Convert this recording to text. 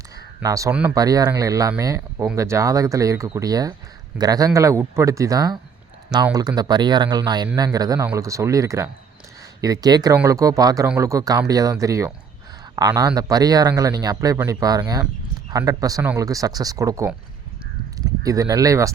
நான் சொன்ன பரிகாரங்கள் எல்லாமே உங்கள் ஜாதகத்தில் இருக்கக்கூடிய கிரகங்களை உட்படுத்தி தான் நான் உங்களுக்கு இந்த பரிகாரங்கள் நான் என்னங்கிறத நான் உங்களுக்கு சொல்லியிருக்கிறேன். இது கேட்குறவங்களுக்கோ பார்க்குறவங்களுக்கோ காமெடியாக தான் தெரியும். ஆனால் இந்த பரிகாரங்களை நீங்கள் அப்ளை பண்ணி பாருங்கள், 100% உங்களுக்கு சக்ஸஸ் கொடுக்கும். இது நெல்லை.